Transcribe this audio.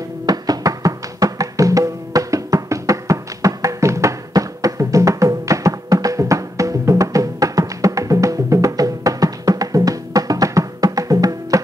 (no speech)